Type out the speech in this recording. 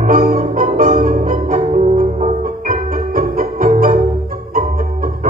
(no speech)